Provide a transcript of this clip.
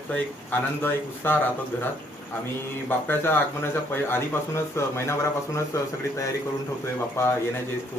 एक आनंद, एक उत्साह राहतो घरात. आम्ही बाप्पाच्या आगमनाच्या आधीपासूनच, महिनाभरापासूनच सगळी तयारी करून ठेवतोय बाप्पा येण्याची.